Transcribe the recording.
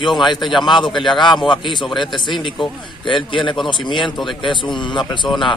A este llamado que le hagamos aquí sobre este síndico, que él tiene conocimiento de que es una persona.